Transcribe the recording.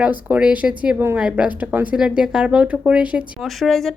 করে এসেছি এবং আইব্রাউজটা কনসিলার দিয়ে কার্ভ আউটও করে এসেছি। ময়শ্চারাইজার।